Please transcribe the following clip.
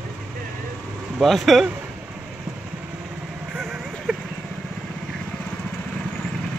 بس۔